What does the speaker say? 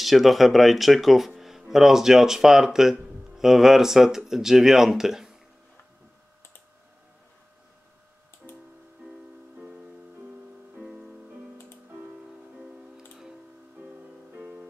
Do Hebrajczyków, rozdział 4, werset 9.